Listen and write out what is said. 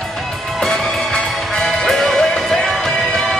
Well, they tell me.